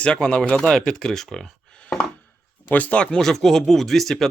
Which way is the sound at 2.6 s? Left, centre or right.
Left.